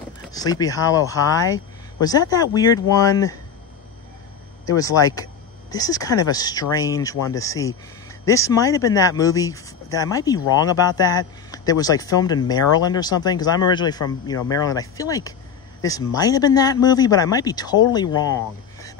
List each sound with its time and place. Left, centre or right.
0.3 s speech: centre
4.6 s speech: centre